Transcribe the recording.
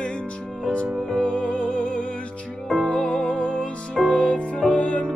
Angels' words, Joseph and